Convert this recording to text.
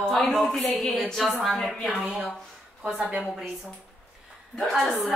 È inutile che ci già sanno più o meno cosa abbiamo preso. Dolce. Allora,